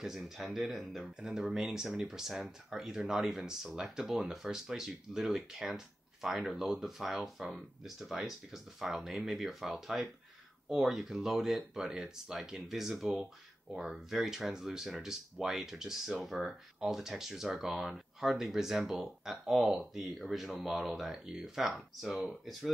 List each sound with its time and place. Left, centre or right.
0.0 s speech: centre